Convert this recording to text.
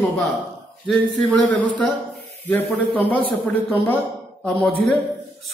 ନବା ଯେ ସେଇଭଳିଆ ବ୍ୟବସ୍ଥା ଯେ ଏପଟେ ତମ୍ବା, ସେପଟେ ତମ୍ବା, ଆଉ ମଝିରେ।